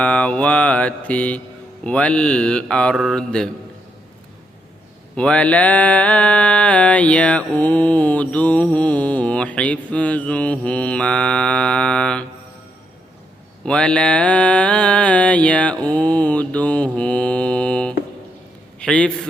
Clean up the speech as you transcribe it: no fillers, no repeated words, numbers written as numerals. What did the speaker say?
ওয়াতি ওয়াল আরদ ওয়ালা ইয়াউদুহু হিফযুহুমা ওয়ালা ইয়াউদুহু।